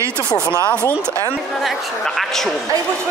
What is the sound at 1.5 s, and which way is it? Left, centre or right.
Speech, centre.